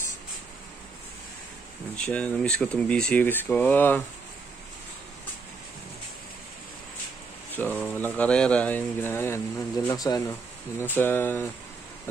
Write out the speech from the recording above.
Yan siya, namiss ko tong B-series ko. So, walang karera, ayun, ginayan. Nandyan lang sa ano, dyan lang sa.